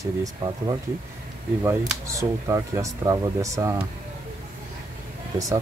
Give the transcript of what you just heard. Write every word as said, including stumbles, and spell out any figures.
Inserir a espátula aqui e vai soltar aqui as travas dessa, dessa.